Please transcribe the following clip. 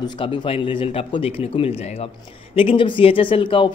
उसका भी final result आपको देखने को मिल जाएगा। लेकिन जब CHSL का